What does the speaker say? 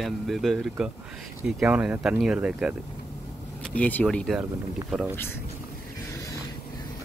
அந்த இது இருக்கா? இது கேமரா தண்ணி வருது இருக்காது, ஏசி ஓடிக்கிட்டு தான் இருக்கும் 24 ஹவர்ஸ்.